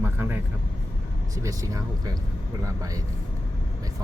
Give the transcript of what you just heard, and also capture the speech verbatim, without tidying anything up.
มาครั้งแรกครับ สิบเอ็ด สิงหาคมหกแปดครับเวลาบ่าย บ่ายสอง